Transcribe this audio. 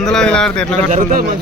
అందులో ఇలా ఆడితే ఎట్లా కట్టుకుంటుంది?